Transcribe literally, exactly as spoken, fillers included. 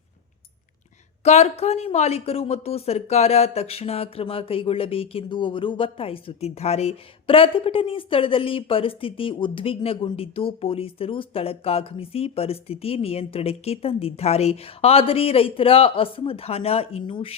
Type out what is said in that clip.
ಕಾರ್ಖಾನೆ ಮಾಲೀಕರು ಮತ್ತು ಸರ್ಕಾರ ತಕ್ಷಣ ಕ್ರಮ ಕೈಗೊಳ್ಳಬೇಕೆಂದು ಅವರು ಒತ್ತಾಯಿಸುತ್ತಿದ್ದಾರೆ. ಪ್ರತಿಭಟನೆ ಸ್ಥಳದಲ್ಲಿ ಪರಿಸ್ಥಿತಿ ಉದ್ವಿಗ್ನಗೊಂಡಿದ್ದು, ಪೊಲೀಸರು ಸ್ಥಳಕ್ಕಾಗಮಿಸಿ ಪರಿಸ್ಥಿತಿ ನಿಯಂತ್ರಣಕ್ಕೆ ತಂದಿದ್ದಾರೆ. ಆದರೆ ರೈತರ ಅಸಮಾಧಾನ ಇನ್ನೂ.